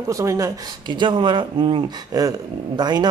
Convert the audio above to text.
को समझना है कि जब हमारा दाहिना।